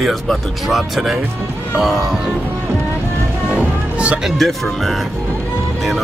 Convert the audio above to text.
It's about to drop today. Something different, man. You know.